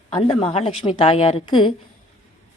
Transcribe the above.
அந்த மகாலட்சுமி தாயாருக்கு.